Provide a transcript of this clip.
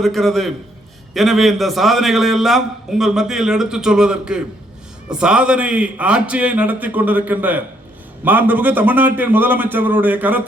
இருக்கிறது. எனவே இந்த சாதனைகளை எல்லாம் உங்கள் மத்தியில் எடுத்துச் சொல்வதற்கு சாதனை ஆட்சியை நடத்தி கொண்டிருக்கின்ற மாண்புமிகு தமிழ்நாட்டின் முதலமைச்சருடைய கரத்தை.